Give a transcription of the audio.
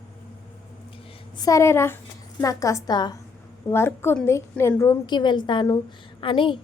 సరేరా, నాకు కాస్త వర్క్ ఉంది, నేను రూమ్కి వెళ్తాను అని.